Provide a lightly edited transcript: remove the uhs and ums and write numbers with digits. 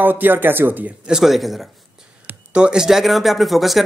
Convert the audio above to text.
होती है और कैसे होती है, इसको देखें ज़रा। तो इस डायग्राम पे आपने फोकस करना।